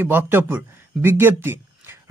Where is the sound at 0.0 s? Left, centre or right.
Right.